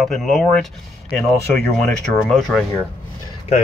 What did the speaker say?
Up and lower it, and also your one extra remote right here. Okay,